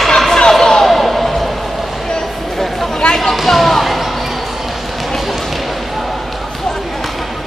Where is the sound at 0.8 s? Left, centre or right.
Centre.